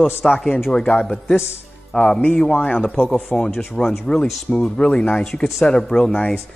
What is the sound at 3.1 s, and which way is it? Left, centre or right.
A man's voice, centre.